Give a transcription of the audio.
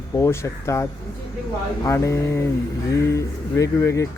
पळोवंक शकतात आनी ही वेगवेगळी.